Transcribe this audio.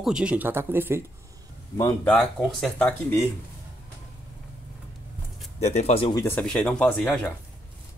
Pouco dia, gente, já tá com defeito. Mandar consertar aqui mesmo. Deve até fazer o vídeo dessa bicha aí, não fazer já já.